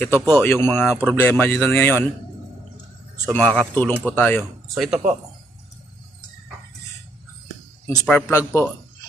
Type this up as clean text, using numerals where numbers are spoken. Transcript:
Ito po yung mga problema dito ngayon. So makakatulong po tayo. So ito po, yung spark plug po.